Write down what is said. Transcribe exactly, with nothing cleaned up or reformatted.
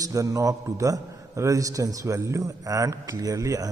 The knob to the resistance value and clearly I